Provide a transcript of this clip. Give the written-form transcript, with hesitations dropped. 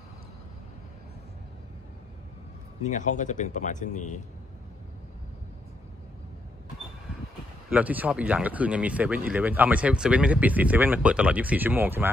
นี่ไงห้องก็จะเป็นประมาณเช่นนี้ แล้วที่ชอบอีกอย่างก็คือเนี่ยมีเซเว่นอีเลฟเว่นอ้าวไม่ใช่เซเว่นไม่ได้ปิดสิเซเว่นมันเปิดตลอด 24 ชั่วโมงใช่ไหม